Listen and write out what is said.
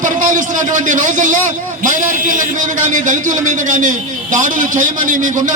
పరిపాలిస్తున్నటువంటి రోజుల్లో మైనారిటీల మీద కానీ దళితుల మీద కానీ దాడులు చేయమని మీకున్న.